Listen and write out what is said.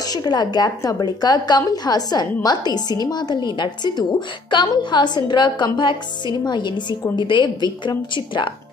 ವರ್ಷಗಳ ಗ್ಯಾಪ್ನ ಬಳಿಕ ಕಮಲ್ ಹಾಸನ್ ಮತ್ತೆ ಸಿನಿಮಾದಲ್ಲಿ ನಟಿಸಿದ್ದು, ಕಮಲ್ ಹಾಸನ್ರ ಕಂಬ್ಯಾಕ್ ಸಿನಿಮಾ ಎನಿಸಿಕೊಂಡಿದೆ ವಿಕ್ರಮ್ ಚಿತ್ರ.